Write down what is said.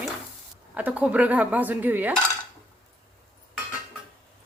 आता खोबरं भाजून घेऊया.